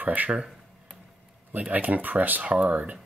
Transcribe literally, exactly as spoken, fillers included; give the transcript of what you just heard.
Pressure. Like I can press hard.